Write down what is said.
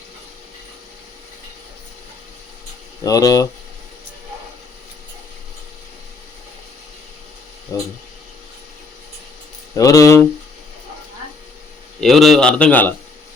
ఎవరు ఎవరు ఎవరు ఎవరు అర్థం కాల.